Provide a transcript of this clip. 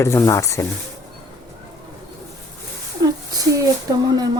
এর জন্য আসছেন? আছি একটা মনের।